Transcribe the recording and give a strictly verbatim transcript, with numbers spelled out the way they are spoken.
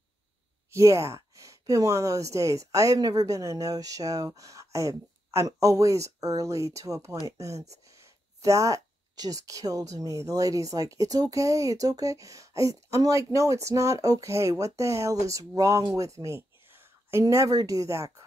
Yeah, been one of those days. I have never been a no-show. I have, I'm always early to appointments. That just killed me. The lady's like, it's okay, it's okay. I, I'm like, no, it's not okay. What the hell is wrong with me? I never do that crap.